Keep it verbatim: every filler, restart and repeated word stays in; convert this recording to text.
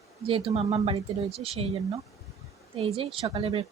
যেহেতু মাম্মাম বাড়িতে রয়েছে সেই জন্য। তো এই যে সকালে।